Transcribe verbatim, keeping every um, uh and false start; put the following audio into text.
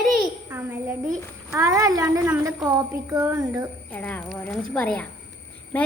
ആ മെലഡി. അതല്ലാണ്ട് നമ്മുടെ കോപ്പിക്കോ ഉണ്ട്. എടാ, ഓരോന്നിച്ച് പറയാം.